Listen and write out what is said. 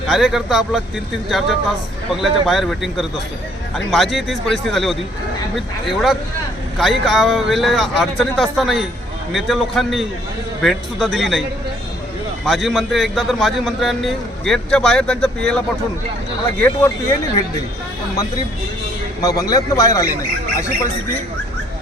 कार्यकर्ता आपला 3-3, 4-4 तास बंगल्याच्या बाहेर वेटिंग करत असतो आणि माझी तीच परिस्थिती झाली होती. मी एवढा काही का वेळे अडचणीत असतानाही नेते लोकांनी भेटसुद्धा दिली नाही. माजी मंत्री, एकदा तर माजी मंत्र्यांनी गेटच्या बाहेर त्यांच्या PAला पाठवून मला गेटवर PAनी भेट दिली, पण मंत्री बंगल्यातनं बाहेर आले नाही. अशी परिस्थिती.